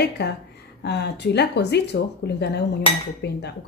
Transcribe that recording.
Weka tui lako zito kulingana na wewe mwenyewe unavyopenda.